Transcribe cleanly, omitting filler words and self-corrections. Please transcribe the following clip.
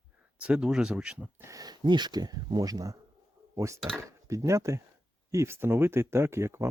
Це дуже зручно. Ніжки можна ось так підняти і встановити так, як вам.